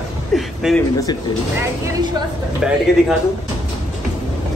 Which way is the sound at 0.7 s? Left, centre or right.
Centre.